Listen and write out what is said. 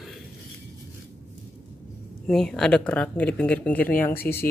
Nih ada kerak nih di pinggir-pinggir nih yang sisi.